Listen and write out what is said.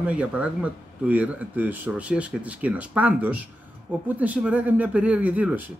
Για παράδειγμα της Ρωσίας και της Κίνας. Πάντως, ο Πούτιν σήμερα έκανε μια περίεργη δήλωση.